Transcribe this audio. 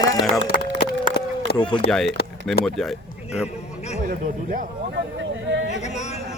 นะครับ ครูฝึกใหญ่ในหมวดใหญ่นะครับ เราโดดดูแล้ว